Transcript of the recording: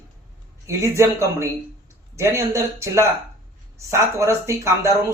ઇલિઝેમ company, જેની અંદર છેલ્લા 7 વર્ષથી કામદારોનું.